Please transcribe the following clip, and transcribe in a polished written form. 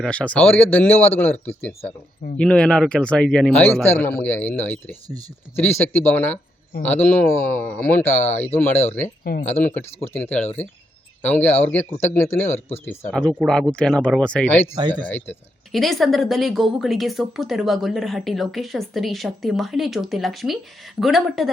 ಶಾಸಕ? ಅವ್ರಿಗೆ ಧನ್ಯವಾದಗಳು ಅರ್ಪಿಸ್ತೀನಿ ಸರ್. ಇನ್ನೂ ಏನಾದ್ರು ಕೆಲಸ ಇದೆಯಾ ನಿಮ್ಮ? ಐತೆ ಸರ್, ನಮಗೆ ಇನ್ನೂ ಐತ್ರಿ. ಸ್ತ್ರೀ ಶಕ್ತಿ ಭವನ, ಅದನ್ನು ಅಮೌಂಟ್ ಇದು ಮಾಡ್ಯಾವ್ರಿ, ಅದನ್ನು ಕಟ್ಟಿಸ್ಕೊಡ್ತೀನಿ ಅಂತ ಹೇಳವ್ರಿ. ನಮಗೆ ಅವ್ರಿಗೆ ಕೃತಜ್ಞತೆನೇ ಅರ್ಪಿಸ್ತೀವಿ ಸರ್. ಅದು ಕೂಡ ಆಗುತ್ತೆ ಅನ್ನೋ ಭರವಸೆ ಇದೆ. ಆಯ್ತು ಸರ್, ಆಯ್ತು ಸರ್. ಇದೇ ಸಂದರ್ಭದಲ್ಲಿ ಗೋವುಗಳಿಗೆ ಸೊಪ್ಪು ತರುವ ಗೊಲ್ಲರಹಟ್ಟಿ ಲೋಕೇಶ್, ಸ್ತ್ರೀ ಶಕ್ತಿ ಮಹಿಳೆ ಜ್ಯೋತಿ ಲಕ್ಷ್ಮಿ, ಗುಣಮಟ್ಟದ.